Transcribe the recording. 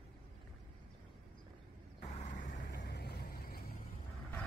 (no speech)